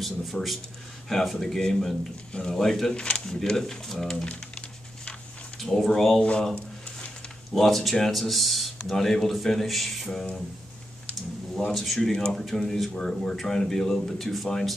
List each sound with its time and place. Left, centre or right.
0.0 s a man's voice: centre
2.9 s speech: left
3.3 s speech: centre
5.6 s a man's voice: centre
7.5 s a man's voice: centre
11.7 s a man's voice: centre